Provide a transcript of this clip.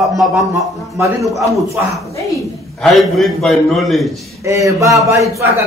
Maleloko a motswako. Hybrid by knowledge. Ba itswaka.